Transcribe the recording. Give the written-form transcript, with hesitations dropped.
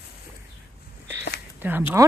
Da haben wir auch